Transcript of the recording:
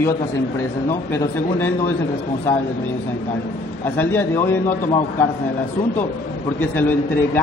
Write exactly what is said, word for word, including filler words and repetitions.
Y otras empresas, ¿no? Pero según él no es el responsable del relleno sanitario. Hasta el día de hoy él no ha tomado cartas en el asunto porque se lo entregaron.